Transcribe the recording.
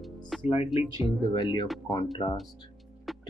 Slightly change the value of contrast.